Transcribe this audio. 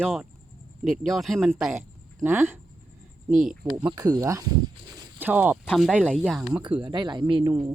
ยอด เด็ดยอดให้มันแตกนะ นี่ปลูกมะเขือ ชอบทำได้หลายอย่างมะเขือได้หลายเมนู